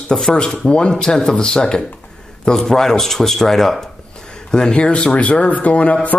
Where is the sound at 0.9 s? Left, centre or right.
Centre.